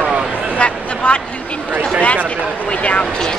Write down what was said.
You didn't put the basket all the way down, kid.